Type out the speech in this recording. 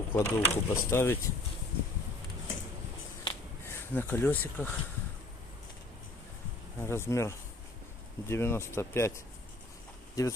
Кладовку поставить на колесиках. Размер 95.